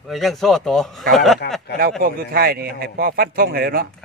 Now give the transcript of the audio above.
ยังโซ่ตัว ครับ ครับ ครับ แล้วโค้งสุดท้ายนี่ให้พ่อฟันธงให้เลยเนาะ